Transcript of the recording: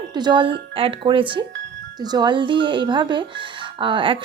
একটু জল অ্যাড করেছি। তো জল দিয়ে এইভাবে এক।